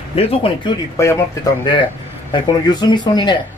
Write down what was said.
冷蔵庫にきゅうりいっぱい余ってたんで、この柚子味噌にね、